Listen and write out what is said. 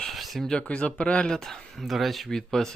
Всім дякую за перегляд. До речі, підписуйтесь.